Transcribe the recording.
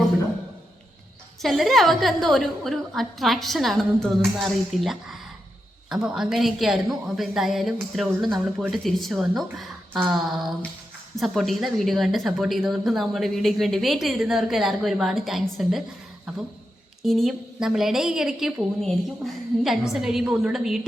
ചിലർ അവൾക്ക് എന്തോ ഒരു അട്രാക്ഷൻ ആണെന്ന് തോന്നുന്നു, അറിയത്തില്ല. അപ്പം അങ്ങനെയൊക്കെയായിരുന്നു. അപ്പോൾ എന്തായാലും ഇത്രേ ഉള്ളൂ. നമ്മൾ പോയിട്ട് തിരിച്ചു വന്നു. സപ്പോർട്ട് ചെയ്ത വീഡിയോ കണ്ട് സപ്പോർട്ട് ചെയ്തവർക്ക്, നമ്മുടെ വീഡിയോയ്ക്ക് വേണ്ടി വെയിറ്റ് ചെയ്തിരുന്നവർക്ക് എല്ലാവർക്കും ഒരുപാട് thanks ഉണ്ട്. അപ്പം ഇനിയും നമ്മൾ ഇടയ്ക്കിടയ്ക്ക് പോകുന്നതായിരിക്കും. 2 ദിവസം കഴിയുമ്പോൾ ഒന്നുകൂടെ വീട്ടിൽ.